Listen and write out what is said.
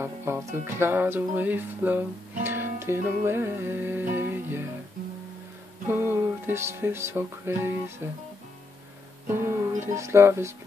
Of the clouds away floating away, yeah. Ooh, this feels so crazy. Ooh, this love is.